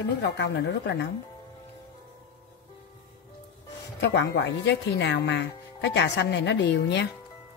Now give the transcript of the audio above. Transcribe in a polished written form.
Cái nước rau câu này nó rất là nóng. Các bạn quậy chứ khi nào mà cái trà xanh này nó đều nha.